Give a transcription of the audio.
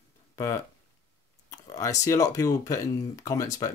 But I see a lot of people putting comments about